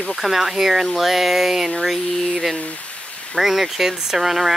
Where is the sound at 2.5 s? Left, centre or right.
Left.